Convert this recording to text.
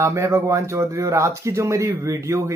मैं भगवान चौधरी और आज की जो मेरी वीडियो है।